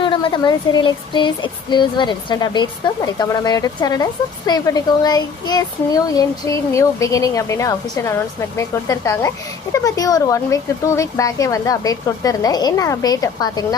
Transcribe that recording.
நம்ம Tamil serial express exclusive instant அப்டேட்ஸ்க்கு மறக்காம நம்ம யூடியூப் சேனலை சப்ஸ்கிரைப் பண்ணிக்கோங்க. Yes, new entry new beginning அப்படின்னு அஃபிஷியல் அனௌன்ஸ்மெண்ட்மே கொடுத்துருக்காங்க. இதை பற்றி ஒரு 1 வீக் 2 வீக் பேக்கே வந்து அப்டேட் கொடுத்துருந்தேன். என்ன அப்டேட் பார்த்தீங்கன்னா,